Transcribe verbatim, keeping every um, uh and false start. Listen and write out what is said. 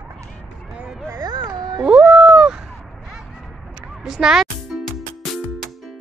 Talon. Woo! Bis na.